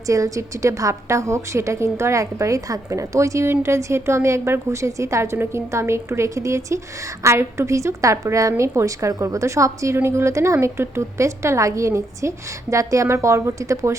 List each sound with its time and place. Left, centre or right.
0.1 s a woman's voice: right